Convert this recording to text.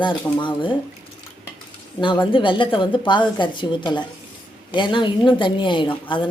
தான் இருக்கும் மாவு. நான் வந்து வெல்லத்தை வந்து பாகு கரைச்சி ஊற்றலை, ஏன்னா இன்னும் தண்ணி ஆகிடும்.